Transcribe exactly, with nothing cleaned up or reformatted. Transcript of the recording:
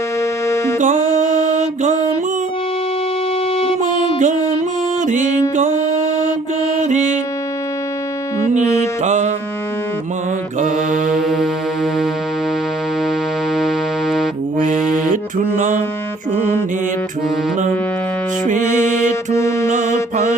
ग ग म म ग म रे ग ग रे नि ध म ग। वे ठुन चुने ठुन स्वे ठुन।